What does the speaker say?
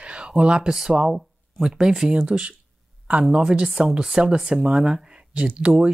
Olá pessoal, muito bem-vindos à nova edição do Céu da Semana de 2